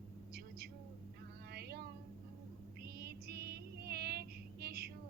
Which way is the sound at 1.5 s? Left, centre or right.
Right.